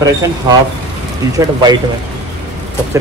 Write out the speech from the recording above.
Half T shirt white में सबसे।